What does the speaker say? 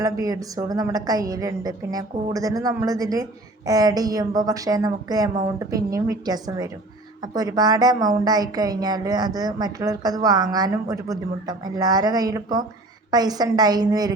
ബീഡ്സുകൾ നമ്മുടെ കയ്യിലുണ്ട്. പിന്നെ കൂടുതലും നമ്മളിതിൽ ആഡ് ചെയ്യുമ്പോൾ പക്ഷേ നമുക്ക് എമൗണ്ട് പിന്നെയും വ്യത്യാസം വരും. അപ്പോൾ ഒരുപാട് എമൗണ്ട് ആയിക്കഴിഞ്ഞാൽ അത് മറ്റുള്ളവർക്കത് വാങ്ങാനും ഒരു ബുദ്ധിമുട്ടാവും. എല്ലാവരുടെ കയ്യിലിപ്പോൾ പൈസ ഉണ്ടായിന്ന് വരില്ല.